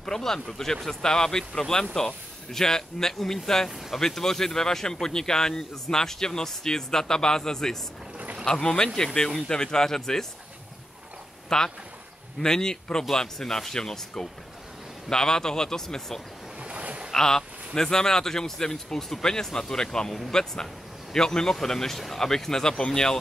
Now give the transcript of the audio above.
Problém, protože přestává být problém to, že neumíte vytvořit ve vašem podnikání z návštěvnosti, z databáze zisk. A v momentě, kdy umíte vytvářet zisk, tak není problém si návštěvnost koupit. Dává tohleto smysl? A neznamená to, že musíte mít spoustu peněz na tu reklamu, vůbec ne. Jo, mimochodem, než abych nezapomněl.